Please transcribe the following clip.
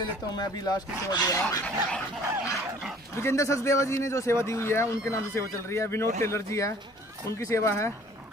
लेता हूँ मैं अभी लास्ट की सेवा जो है विजेंद्र सचदेवा जी ने जो सेवा दी हुई है उनके नाम से सेवा चल रही है। विनोद टेलर जी है, उनकी सेवा है।